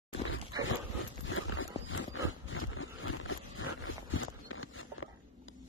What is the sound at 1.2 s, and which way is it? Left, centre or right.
Dog, left.